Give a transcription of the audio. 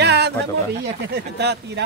Ya no se movía, que estaba tirado.